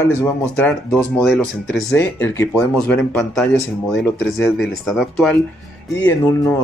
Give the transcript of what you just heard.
Les voy a mostrar dos modelos en 3D. El que podemos ver en pantalla es el modelo 3D del estado actual y en uno